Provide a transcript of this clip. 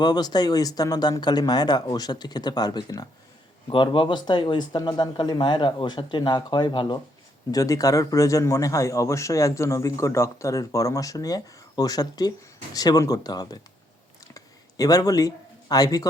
গর্ভাবস্থায় ও স্তন্যদানকালী মায়েরা ঔষধটি খেতে পারবে কিনা? গর্ভাবস্থায় ও স্তন্যদানকালী মায়েরা ঔষধটি না খাওয়াই ভালো। যদি কারোর প্রয়োজন মনে হয়, অবশ্যই একজন অভিজ্ঞ ডক্টরের পরামর্শ নিয়ে ঔষধটি সেবন করতে হবে। এবার বলি আইভি।